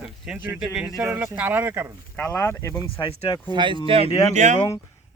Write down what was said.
সেঞ্চুরিটা বেশি চলে হলো কালারের কারণ, কালার এবং সাইজটা খুব সাইজটা medium। Medium এবং।